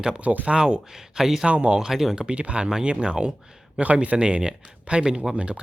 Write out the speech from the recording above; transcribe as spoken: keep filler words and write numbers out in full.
กับโศกเศร้า ใครที่เศร้าหมองใครที่เหมือนกับปีที่ผ่านมาเงียบเหงา ไม่ค่อยมีเสน่ห์เนี่ยไพ่เป็นว่าเหมือนกับ